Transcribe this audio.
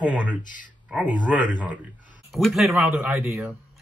Coinage. I was ready, honey. We played around with the idea.